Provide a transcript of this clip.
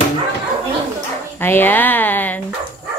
Ayan.